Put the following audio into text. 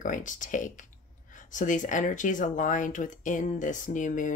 Going to take. So these energies aligned within this new moon.